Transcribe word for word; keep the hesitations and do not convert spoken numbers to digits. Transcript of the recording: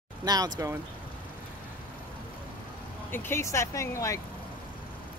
Now it's going. In case that thing, like,